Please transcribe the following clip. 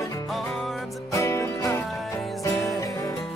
Arms and open eyes, yeah.